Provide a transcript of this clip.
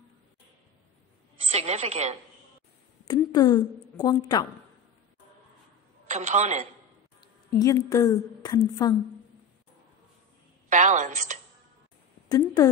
Significant. Tính từ, quan trọng. Component. Danh từ, thành phần. Balanced. Tính từ.